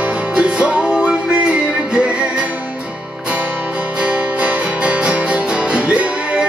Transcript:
Before we meet again. Yeah.